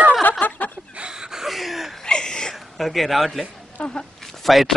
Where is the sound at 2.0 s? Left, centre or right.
Left.